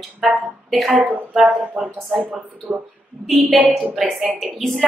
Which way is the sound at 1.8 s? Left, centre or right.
Right.